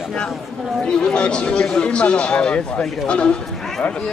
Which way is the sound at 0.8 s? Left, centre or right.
Centre.